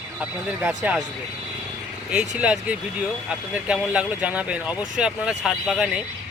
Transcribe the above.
আপনাদের গাছে আসবে। এই ছিল আজকের ভিডিও। আপনাদের কেমন লাগলো জানাবেন। অবশ্যই আপনারা ছাদ বাগানে।